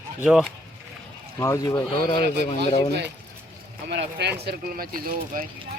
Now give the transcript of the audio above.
જો માવજીભાઈ ખવડાવે છે વાંદરાઓને. અમારા ફ્રેન્ડ સર્કલમાંથી જોવો ભાઈ.